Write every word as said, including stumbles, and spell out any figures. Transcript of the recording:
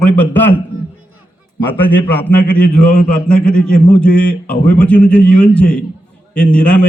આપણે બધા જ માતાજીને પ્રાર્થના કરીએ, જોવાની પ્રાર્થના કરીએ કે એમનું જે હવે પછીનું જે જીવન છે એ નિરામય.